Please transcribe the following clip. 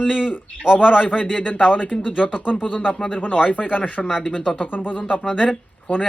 Only over wifi দিয়ে দেন, তাহলে কিন্তু যতক্ষণ পর্যন্ত আপনাদের ফোনে ওয়াইফাই কানেকশন না দিবেন ততক্ষণ পর্যন্ত আপনাদের ফোনের